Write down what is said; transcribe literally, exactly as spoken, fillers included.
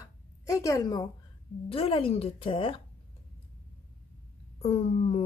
Également de la ligne de terre, on monte.